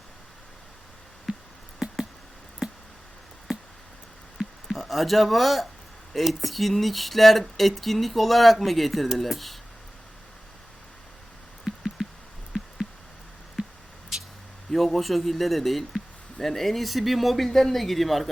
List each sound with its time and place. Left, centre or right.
1.3 s a sound: right
1.8 s a sound: centre
4.8 s speech: centre
11.6 s music: centre
14.1 s vehicle: centre
14.7 s speech: centre